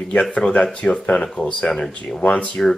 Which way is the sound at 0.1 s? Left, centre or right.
Left.